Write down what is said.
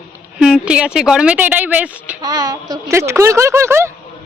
ঠিক আছে, গরমেতে এটাই বেস্ট। হ্যাঁ, তো খুল খুল খুল খুল।